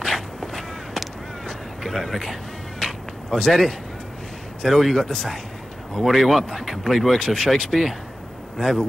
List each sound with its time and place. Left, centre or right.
0.0 s walk: centre
1.8 s a man's voice: centre
3.3 s speech: centre
4.6 s speech: centre
7.2 s speech: centre